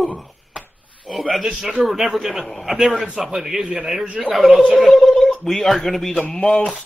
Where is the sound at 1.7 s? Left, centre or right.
Centre.